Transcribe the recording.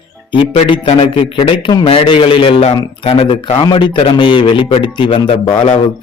இப்படி தனக்கு கிடைக்கும் மேடைகளிலெல்லாம் தனது காமெடி திறமையை வெளிப்படுத்தி வந்த பாலாவுக்கு.